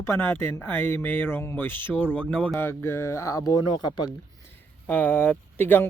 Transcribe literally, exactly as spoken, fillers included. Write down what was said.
Natin ay mayroong moisture. Wag na wag mag-aabono kapag uh, tigang.